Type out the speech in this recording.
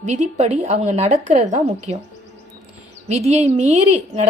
விதிப்படி அவங்க நடக்கிறது தான் முக்கியம். விதியை மீறி.